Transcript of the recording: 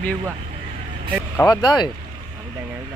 බිව්වා. කවද්ද ආවේ? අපි දැන් ඇවිල්ලා.